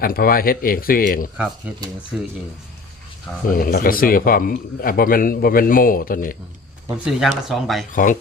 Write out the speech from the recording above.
อันเพราะว่าเฮ็ดเองซื้อเอง ครับเฮ็ดเองซื้อเอง แล้วก็ซื้อพร้อมบ่แม่นโม่ตัวนี้ ผมซื้ออย่างละสองใบ ของ